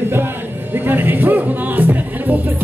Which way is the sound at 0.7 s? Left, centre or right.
Right.